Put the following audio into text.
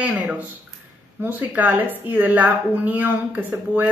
Géneros musicales y de la unión que se puede.